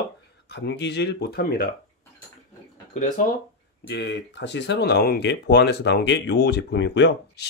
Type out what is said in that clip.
감기질 못합니다. 그래서 이제 다시 새로 나온 게, 보완해서 나온 게 요 제품이고요.